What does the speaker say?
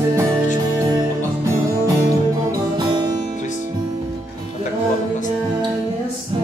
Опасно. Жесть. А так было опасно.